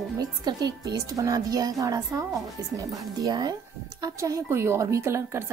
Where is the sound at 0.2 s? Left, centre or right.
Right.